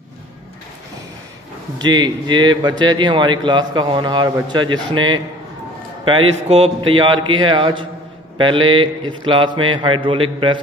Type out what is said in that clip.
जी ये बच्चा है जी हमारी क्लास का होनहार बच्चा, जिसने पेरिस्कोप तैयार की है आज। पहले इस क्लास में हाइड्रोलिक प्रेस।